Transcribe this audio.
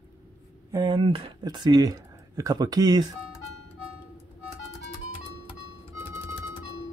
And let's see a couple keys.